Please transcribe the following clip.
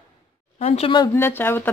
هانتوما البنات عاود.